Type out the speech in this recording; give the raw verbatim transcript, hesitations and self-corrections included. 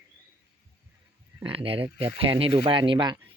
อ่ะเดี๋ยวเดี๋ยวแพนให้ดูบ้านนี้บ้าง